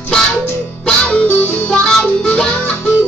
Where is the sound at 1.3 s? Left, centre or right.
Left.